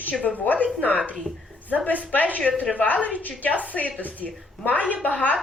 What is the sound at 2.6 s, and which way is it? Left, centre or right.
A woman's voice, left.